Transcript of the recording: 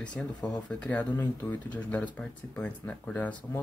Dancinha do Forró foi criado no intuito de ajudar os participantes na coordenação.